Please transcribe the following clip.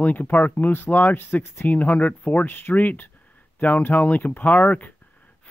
Lincoln Park Moose Lodge, 1600 Ford Street, downtown Lincoln Park.